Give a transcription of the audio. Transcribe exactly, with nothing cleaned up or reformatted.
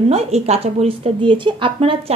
এই কাঁচামরিচটা দিয়েছি। আপনারা।